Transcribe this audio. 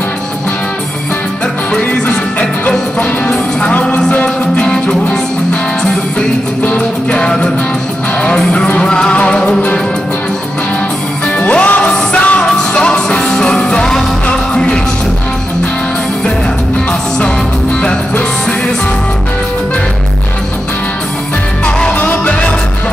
That praises echo from the towers of cathedrals to the faithful gathered underground. Oh, the sound of songs is the dawn of creation. There are some that persist. All the bells.